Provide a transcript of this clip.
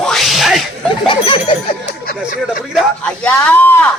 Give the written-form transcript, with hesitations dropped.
சிகரெட்டை பிடிக்கிறா? ஐயா.